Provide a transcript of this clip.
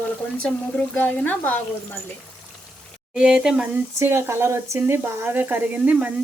కొంచెం ముదురుగా కాగినా బాగోదు మళ్ళీ. నెయ్యి అయితే మంచిగా కలర్ వచ్చింది, బాగా కరిగింది.